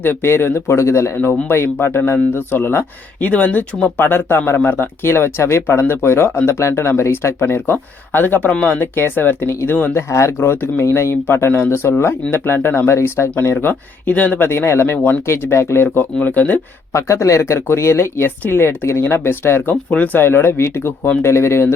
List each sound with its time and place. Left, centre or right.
0.0 s speech: left
1.1 s speech: left
1.5 s speech: left; by 8.8 s centre
8.8 s speech: left
9.9 s speech: left
14.1 s speech: left
14.4 s speech: left
14.9 s speech: left
15.3 s speech: left
16.2 s speech: left
16.9 s speech: left